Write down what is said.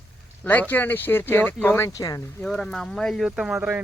Like చేయండి, share చేయండి, comment చేయండి. ఎవరన్నా అమ్మాయిలు చూస్తే మాత్రం.